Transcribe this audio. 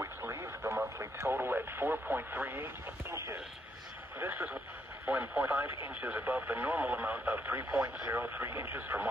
Which leaves the monthly total at 4.38 inches. This is 1.5 inches above the normal amount of 3.03 inches for